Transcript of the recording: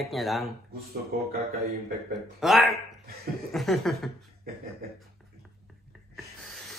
Niya lang. Gusto ko kakain pekpek. Ay!